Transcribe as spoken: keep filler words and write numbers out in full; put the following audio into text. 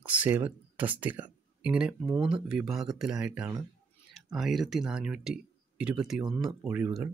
സേവക് തസ്തിക, ഇങ്ങനെ മൂന്ന് വിഭാഗത്തിലായിട്ടാണ് ആയിരത്തി നാനൂറ്റി ഇരുപത്തി ഒന്ന് ഒഴിവുകൾ.